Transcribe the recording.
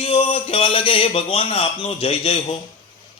કહેવા લાગે, હે ભગવાન, આપનો જય જય હો.